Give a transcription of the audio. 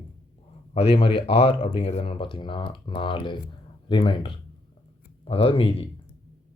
அதே மாதிரி ஆர் அப்படிங்கிறது என்னென்னு பார்த்தீங்கன்னா 4. ரிமைண்டர், அதாவது மீதி.